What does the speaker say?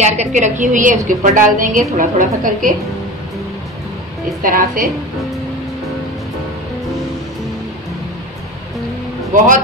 तैयार करके रखी हुई है उसके ऊपर डाल देंगे थोड़ा थोड़ा सा करके इस तरह से। बहुत।